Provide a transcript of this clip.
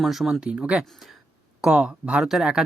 সমান 3। ওকে, ক, ভারতের একাধিক।